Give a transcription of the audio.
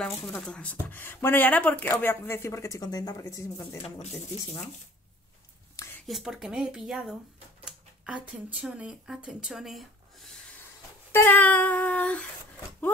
La hemos comprado todas nosotras. Bueno, y ahora porque os voy a decir porque estoy contenta, porque estoy muy contenta, muy contentísima. Y es porque me he pillado. Attenzione, attenzione. ¡Tarán!